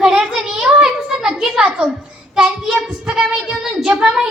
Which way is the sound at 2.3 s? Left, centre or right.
Centre.